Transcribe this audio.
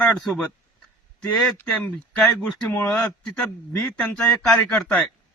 सोबत ते काही गोष्टीमुळं तिथं मी त्यांचा एक कार्यकर्ता आहे.